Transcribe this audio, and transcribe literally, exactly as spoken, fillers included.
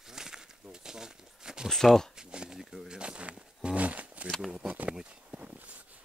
Да устал. Устал? В грязи ковыряться. А. Пойду лопату мыть.